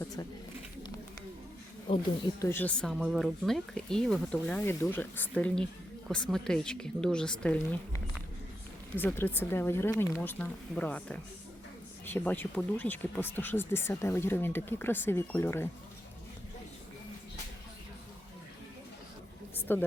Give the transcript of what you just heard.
Це один і той же самий виробник і виготовляє дуже стильні косметички, дуже стильні. За 39 гривень можна брати. Ще бачу подушечки по 169 гривень, такі красиві кольори.